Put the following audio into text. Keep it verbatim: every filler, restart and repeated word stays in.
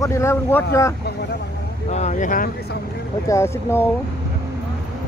Có đi Leavenworth chưa? À, vậy hả? Phải chờ signal.